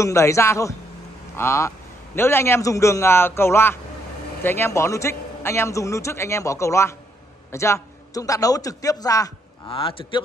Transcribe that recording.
Đẩy ra thôi. Đó. Nếu như anh em dùng đường cầu loa thì anh em bỏ Neutrik, anh em dùng Neutrik anh em bỏ cầu loa. Được chưa? Chúng ta đấu trực tiếp ra, trực tiếp.